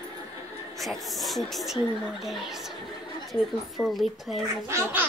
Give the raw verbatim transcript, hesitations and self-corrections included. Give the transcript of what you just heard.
So that's sixteen more days. So we can fully play with it.